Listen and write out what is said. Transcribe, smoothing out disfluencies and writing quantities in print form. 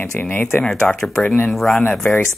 Anthony Nathan or Dr. Britton and run a very